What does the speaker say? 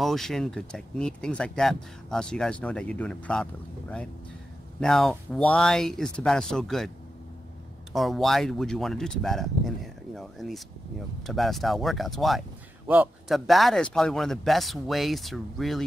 Motion, good technique, things like that, so you guys know that you're doing it properly, right? Now, why is Tabata so good? Or why would you want to do Tabata in these Tabata style workouts? Why? Well, Tabata is probably one of the best ways to really